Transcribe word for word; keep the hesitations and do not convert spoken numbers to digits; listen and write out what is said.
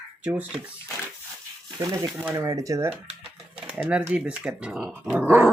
ചൂ സ്റ്റിക്സ്. പിന്നെ ചിക്കുമോന് മേടിച്ചത് എനർജി ബിസ്ക്കറ്റ്.